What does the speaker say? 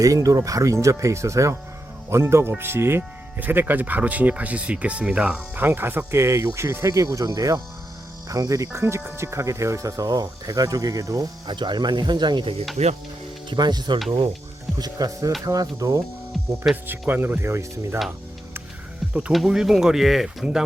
메인도로 바로 인접해 있어서요. 언덕 없이 세대까지 바로 진입하실 수 있겠습니다. 방 5개에 욕실 3개 구조인데요. 방들이 큼직큼직하게 되어 있어서 대가족에게도 아주 알맞는 현장이 되겠고요. 기반시설도 도시가스, 상하수도, 모패스 직관으로 되어 있습니다. 또 도보 1분 거리에 분당